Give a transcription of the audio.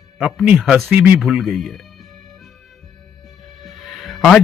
अपनी हंसी भी भूल गई है। आज।